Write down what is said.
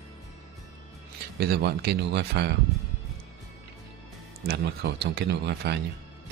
Bây giờ bạn kết nối Wi-Fi vào, đặt mật khẩu trong kết nối Wi-Fi nhé.